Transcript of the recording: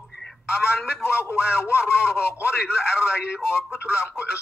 Ama mid warlord oo qori la cararayay oo Puntland ku.